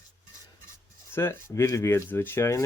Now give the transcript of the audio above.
Це вельвет звичайний.